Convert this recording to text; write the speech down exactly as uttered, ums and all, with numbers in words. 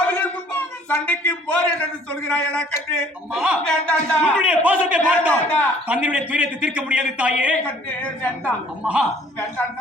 அவர்கள் முன்பாக சண்டைக்கு போறேன் என்று சொல்கிறாயடா கண்ணு. அம்மா, வேண்டாம்டா. உன்னுடைய பாசத்தை பார்த்தால் தந்தையுடைய துயரத்தை தீர்க்க முடியாது தாயே. கண்ணு, வேண்டாம். அம்மா. வேண்டாம்டா.